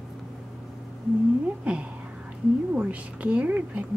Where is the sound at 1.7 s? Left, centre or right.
Right.